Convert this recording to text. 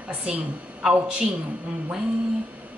Assim, altinho, um ué.